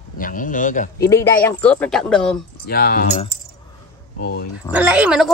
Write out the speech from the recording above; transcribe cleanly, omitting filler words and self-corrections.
Nhẫn nữa kìa. Thì đi đây ăn cướp nó chặn đường. Dạ. Ôi. Nó lấy mà nó.